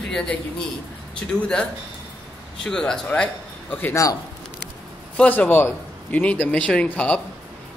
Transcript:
Ingredient that you need to do the sugar glass, alright? Okay, now, first of all, you need the measuring cup.